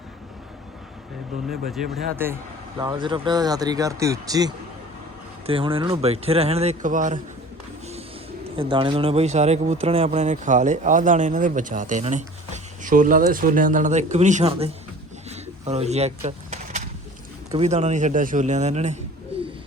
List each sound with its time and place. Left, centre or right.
1.7 s speech: centre
2.7 s speech: centre
8.5 s speech: centre
15.3 s pigeon: centre
17.5 s speech: centre